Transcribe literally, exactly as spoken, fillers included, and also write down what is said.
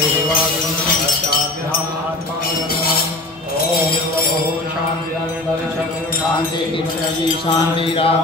शांति शांति।